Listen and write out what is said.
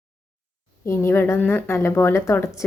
ഇനി ഇവിടെ ഒന്ന് നല്ലപോലെ തുടച്ച്.